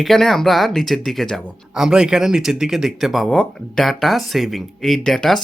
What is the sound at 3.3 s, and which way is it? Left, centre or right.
Speech, centre.